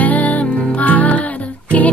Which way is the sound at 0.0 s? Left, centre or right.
Left.